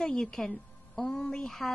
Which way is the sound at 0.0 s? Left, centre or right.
Centre.